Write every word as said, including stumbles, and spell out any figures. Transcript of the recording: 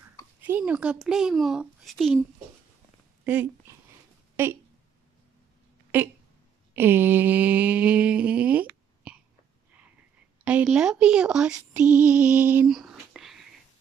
Sino ka play mo, Austin? Ay. Ay. Ay. Eh. I love you, Austin.